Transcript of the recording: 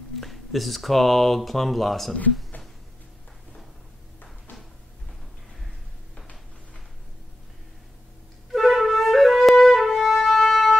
This is called Plum Blossom.